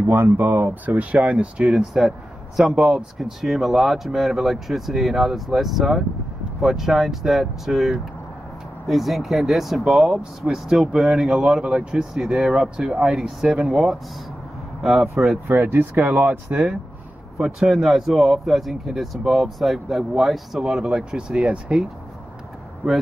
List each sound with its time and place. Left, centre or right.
0.1 s speech: right
0.8 s speech: right
1.8 s speech: centre
11.6 s speech: centre
11.9 s speech: centre
12.5 s speech: right
14.8 s speech: centre
15.4 s speech: right
16.5 s speech: right
17.4 s speech: centre
21.4 s speech: right